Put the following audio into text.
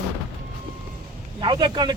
ಯಾವುದೇ ಕಾರಣಕ್ಕೆ.